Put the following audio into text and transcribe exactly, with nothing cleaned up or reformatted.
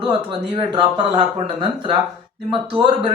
ಅಥವಾ ನೀವೇ ಡ್ರಾಪರಲ್ಲಿ ಹಾಕೊಂಡ ನಂತರ ನಿಮ್ಮ ತೋರು ಬೆರಳು.